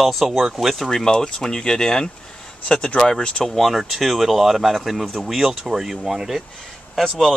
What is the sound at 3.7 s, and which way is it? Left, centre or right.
Speech, centre.